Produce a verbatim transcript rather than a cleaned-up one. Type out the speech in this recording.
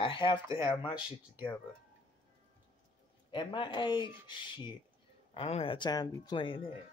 I have to have my shit together. At my age, shit, I don't have time to be playing that.